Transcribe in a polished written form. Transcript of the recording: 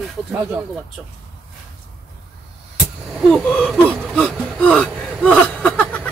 버튼 누르는 거 맞죠?